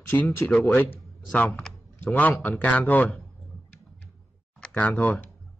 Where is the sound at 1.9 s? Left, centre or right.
Left.